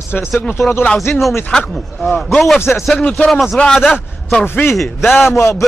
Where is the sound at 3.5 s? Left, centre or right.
Centre.